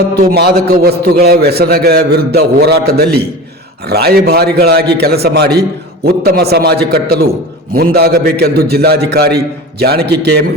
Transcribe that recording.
ಮತ್ತು ಮಾದಕ ವಸ್ತುಗಳ ವ್ಯಸನಗಳ ವಿರುದ್ಧ ಹೋರಾಟದಲ್ಲಿ ರಾಯಭಾರಿಗಳಾಗಿ ಕೆಲಸ ಮಾಡಿ ಉತ್ತಮ ಸಮಾಜ ಕಟ್ಟಲು ಮುಂದಾಗಬೇಕೆಂದು ಜಿಲ್ಲಾಧಿಕಾರಿ ಜಾನಕಿ ಕೆಎಂ.